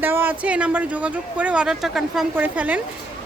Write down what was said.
দেওয়া আছে, এই নাম্বারে যোগাযোগ করে অর্ডারটা কনফার্ম করে ফেলেন।